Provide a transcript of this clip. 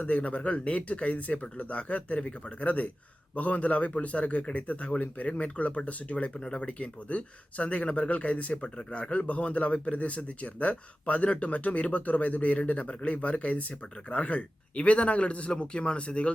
சந்தேக நபர்கள் நேற்று கைது செய்யப்பட்டுள்ளதாக தெரிவிக்கப்படுகிறது. பொகவந்தலாவை போலீசாருக்கு கிடைத்த தகவலின் பேரில் மேற்கொள்ளப்பட்ட சுற்றிவளைப்பு நடவடிக்கையின் போது சந்தேக நபர்கள் கைது செய்யப்பட்டிருக்கிறார்கள். பொகவந்தலாவை பிரதேசத்தைச் சேர்ந்த 18 மற்றும் 21 வயதுடைய 2 நபர்களை இவ்வாறு கைது செய்யப்பட்டிருக்கிறார்கள். இவைதான் நாங்கள் எடுத்த சில முக்கியமான செய்திகள்.